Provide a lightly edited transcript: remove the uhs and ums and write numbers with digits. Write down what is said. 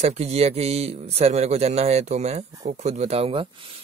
कीजिए कि सर मेरे को जानना है तो मैं आपको खुद बताऊंगा।